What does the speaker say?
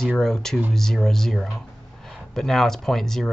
0.0200, but now it's 0.0.